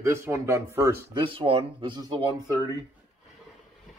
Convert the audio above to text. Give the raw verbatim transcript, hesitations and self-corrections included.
This one done first. This one, this is the one thirty.